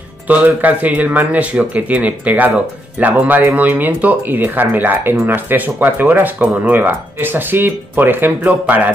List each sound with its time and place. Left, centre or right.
0.3 s speech: right